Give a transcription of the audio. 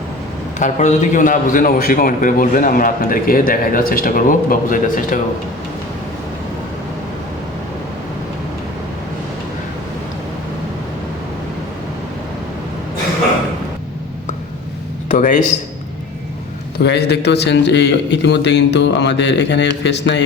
তারপরে যদি কেউ না বুঝেন অবশ্যই কমেন্ট করে বলবেন, আমরা আপনাদেরকে দেখাই দেওয়ার চেষ্টা করব বা বুঝাই দেওয়ার চেষ্টা করব। তো গাইস দেখতে পাচ্ছেন যে ইতিমধ্যে কিন্তু আমাদের এখানে ফেস নাই।